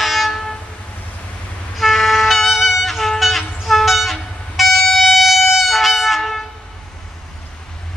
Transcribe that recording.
(no speech)